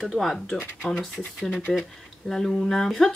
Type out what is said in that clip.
Tatuaggio, ho un'ossessione per la luna. Vi faccio